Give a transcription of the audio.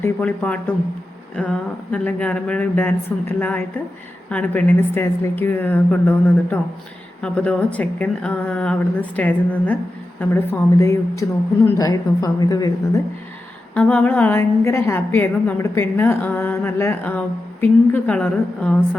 അടിപൊളി പാട്ടും നല്ല ഗാനമേളയും ഡാൻസും എല്ലാം ആയിട്ട് ആണ് പെണ്ണിനെ സ്റ്റേജിലേക്ക് കൊണ്ടുപോകുന്നത് കേട്ടോ. അപ്പോൾ ചെക്കൻ അവിടുന്ന് സ്റ്റേജിൽ നിന്ന് നമ്മുടെ ഫാമിതയെ ഉറ്റു നോക്കുന്നുണ്ടായിരുന്നു, ഫാമിത വരുന്നത്. അപ്പോൾ അവൾ ഭയങ്കര ഹാപ്പി ആയിരുന്നു. നമ്മുടെ പെണ്ണ് നല്ല പിങ്ക് കളറ്.